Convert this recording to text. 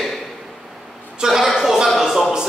所以它在扩散的时候不是。